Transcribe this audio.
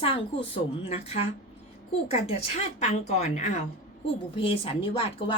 สร้างคู่สมนะคะ คู่กันแต่ชาติปางก่อนอ้าวคู่บุพเพสันนิวาสก็ว่า